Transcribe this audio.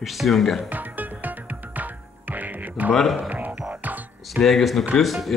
Išsijungia. Dabar slėgis nukris.